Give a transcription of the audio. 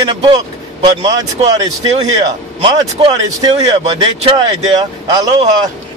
In a book, but Mod Squad is still here. Mod Squad is still here, but they tried there. Aloha.